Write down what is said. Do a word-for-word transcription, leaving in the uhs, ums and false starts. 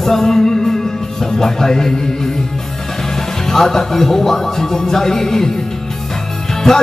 心常維繫。他得意好玩似公仔。他。